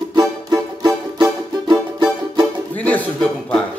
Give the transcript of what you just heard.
Vinícius, meu compadre.